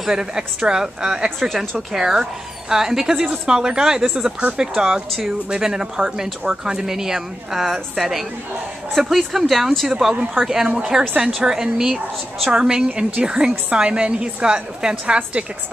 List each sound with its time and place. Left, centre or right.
0.0 s a woman's voice: centre